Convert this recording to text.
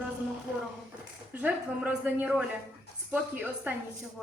Розуму хворого, жертвам роздані ролі, спокій останній сьогодні.